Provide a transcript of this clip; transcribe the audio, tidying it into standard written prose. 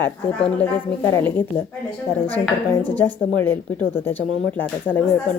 ते पण लगेच मी करायला घेतलं, कारण शंकरपाळ्यांचं जास्त मळलेलं पीठ होतं, त्याच्यामुळे म्हटलं आता चला वेळ पण.